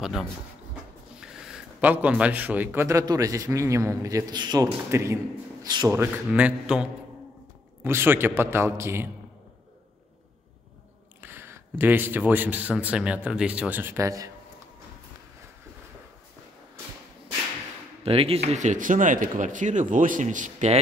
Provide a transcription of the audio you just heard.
По дому. Балкон большой, квадратура здесь минимум где-то 43-40 нетто. Высокие потолки. 280 сантиметров, 285. Дорогие зрители, цена этой квартиры 85.